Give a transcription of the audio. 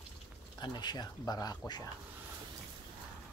Ano siya, barako siya.